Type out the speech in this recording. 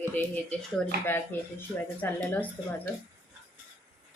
वगैरे हे ते स्टोरेज बॅग हे ते शिवायचं चाललेलं असतं माझं.